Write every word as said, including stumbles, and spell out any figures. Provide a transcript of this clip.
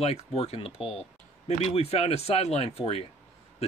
Like working the pole. Maybe we found a sideline for you. The